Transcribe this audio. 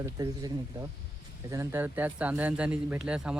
दत्तभिक्षक निघतो. त्याच्यानंतर त्याच तांदळांचा आणि भेटलेला सामान.